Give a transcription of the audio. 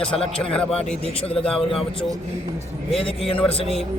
సలక్షణ ఘనపాటి దీక్షితులు కావచ్చు, వేదిక యూనివర్సిటీ.